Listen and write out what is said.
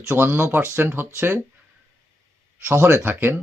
54% হচ্ছে শহরে থাকেন।